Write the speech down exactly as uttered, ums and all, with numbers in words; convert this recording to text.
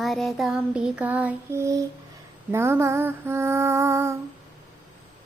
ശാരദാംബികായൈ നമഃ.